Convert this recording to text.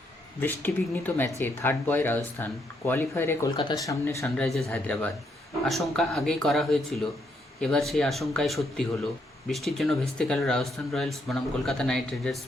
বৃষ্টিবিঘ্নিত ম্যাচে থার্ড বয় রাজস্থান, কোয়ালিফায়ারে কলকাতার সামনে সানরাইজার্স হায়দ্রাবাদ। আশঙ্কা আগেই করা হয়েছিল, এবার সেই আশঙ্কাই সত্যি হলো। বৃষ্টির জন্য ভেস্তে গেল রাজস্থান রয়্যালস বনাম কলকাতা নাইট রাইডার্স।